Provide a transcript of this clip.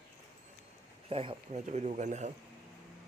ใช่ครับ เราจะไปดูกันนะครับ